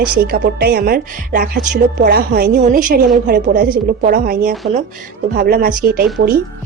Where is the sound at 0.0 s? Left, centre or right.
Right.